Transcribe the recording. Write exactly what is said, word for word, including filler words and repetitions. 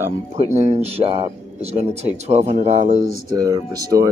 I'm putting it in the shop. It's gonna take twelve hundred dollars to restore.